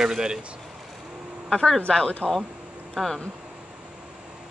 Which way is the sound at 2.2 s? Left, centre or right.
Right.